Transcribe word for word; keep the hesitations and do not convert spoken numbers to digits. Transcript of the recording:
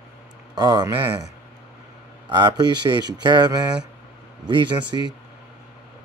Oh, man. I appreciate you, Caravan, Regency.